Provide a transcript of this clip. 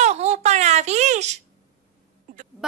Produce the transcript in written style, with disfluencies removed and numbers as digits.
હું પણ આવીશ.